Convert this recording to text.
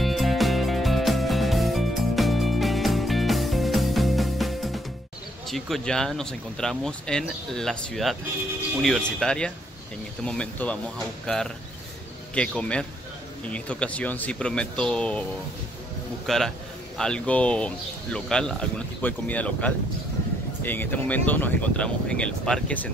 Chicos, ya nos encontramos en la ciudad universitaria. En este momento vamos a buscar qué comer. En esta ocasión sí prometo buscar algo local, algún tipo de comida local. En este momento nos encontramos en el Parque Central.